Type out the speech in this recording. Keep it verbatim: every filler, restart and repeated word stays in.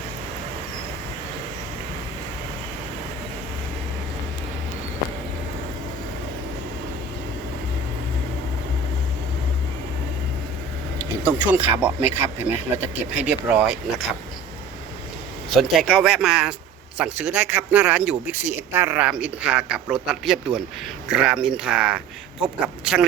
เห็นตรงช่วงขาเบาะไหมครับเห็นไหมเราจะเก็บให้เรียบร้อยนะครับ สนใจก็แวะมาสั่งซื้อได้ครับ หน้าร้านอยู่บิ๊กซีเอ็กต้ารามอินทรากับโลตัสเลียบด่วนรามอินทราพบกับช่าง